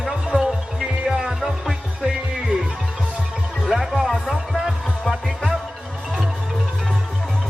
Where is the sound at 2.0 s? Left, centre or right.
Centre.